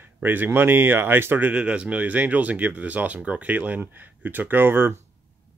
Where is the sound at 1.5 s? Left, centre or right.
Right.